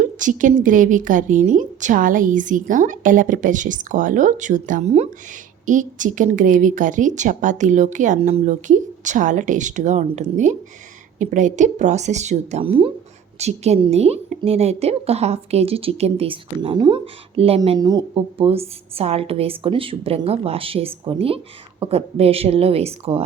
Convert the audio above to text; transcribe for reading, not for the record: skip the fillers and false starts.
Chicken gravy కర్రీని చాలా ఈజీగా ఎలా ప్రిపేర్ చేసుకోవాలో చూద్దాము. ఈ chicken gravy curry చపాతీలోకి, అన్నంలోకి చాలా టేస్ట్గా ఉంటుంది. ఇప్పుడైతే ప్రాసెస్ చూద్దాము. చికెన్ని నేనైతే ఒక half KG chicken తీసుకున్నాను. లెమను, ఉప్పు, సాల్ట్ వేసుకొని శుభ్రంగా వాష్ చేసుకొని ఒక బేషన్లో వేసుకోవాలి.